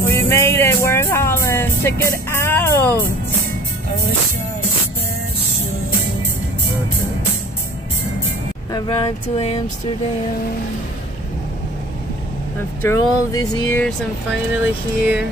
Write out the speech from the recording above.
We made it. We're in Holland. Check it out. Arrived to Amsterdam. After all these years, I'm finally here.